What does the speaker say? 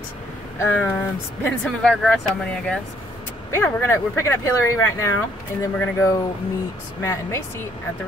Spend some of our garage sale money, I guess. But yeah, we're picking up Hillary right now, and then we're gonna go meet Matt and Macy at the